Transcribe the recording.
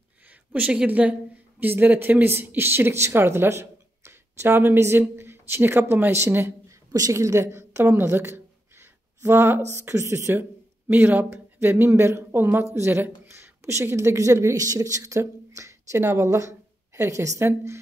Bu şekilde bizlere temiz işçilik çıkardılar. Camimizin çini kaplama işini bu şekilde tamamladık. Vaaz kürsüsü, mihrap ve minber olmak üzere bu şekilde güzel bir işçilik çıktı. Cenab-ı Allah herkesten